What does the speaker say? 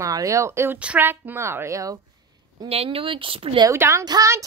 Mario, it'll track Mario, and then it'll explode on contact.